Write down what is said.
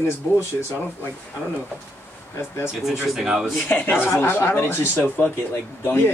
It's bullshit. So I don't like. I don't know. That's bullshit. It's interesting. I was Yeah, it's bullshit, but it's just so fuck it. Like, don't even.